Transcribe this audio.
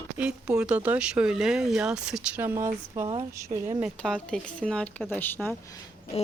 Evet, burada da şöyle yağ sıçramaz var. Şöyle Metaltex'in arkadaşlar.